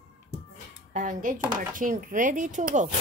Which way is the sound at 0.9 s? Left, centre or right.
Right.